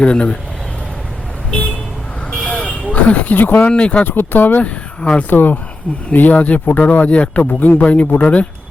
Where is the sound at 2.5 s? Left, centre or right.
Left.